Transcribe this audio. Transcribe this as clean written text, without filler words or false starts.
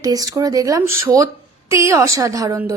Test করে দেখলাম সত্যিই অসাধারণ।